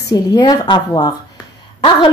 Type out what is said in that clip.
Auxiliaire avoir.